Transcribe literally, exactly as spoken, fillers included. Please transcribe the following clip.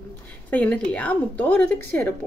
Στα γενέθλιά μου τώρα, δεν ξέρω.